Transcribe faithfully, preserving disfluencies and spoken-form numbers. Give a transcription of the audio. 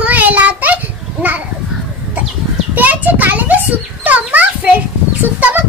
எல்லாத்தையும் ந- தேய்ச்சி கழுவி சுத்தமா ஃப்ரெஷ் சுத்தமா.